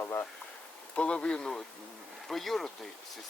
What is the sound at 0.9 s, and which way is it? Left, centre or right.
Speech, centre.